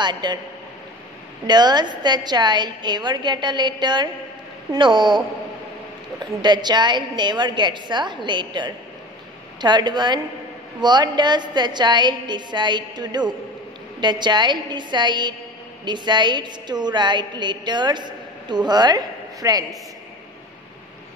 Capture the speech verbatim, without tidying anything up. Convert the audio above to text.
Father. Does the child ever get a letter? No. The child never gets a letter. Third one, what does the child decide to do? The child decide, decides to write letters to her friends.